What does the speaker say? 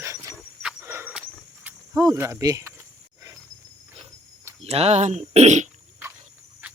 Oh, grabe. Yan.